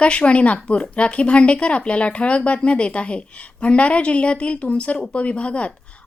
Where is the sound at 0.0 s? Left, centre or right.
Left.